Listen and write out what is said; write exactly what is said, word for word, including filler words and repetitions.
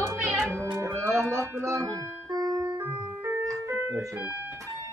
There she is.